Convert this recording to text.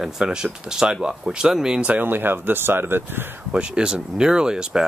And finish it to the sidewalk, which then means I only have this side of it, which isn't nearly as bad.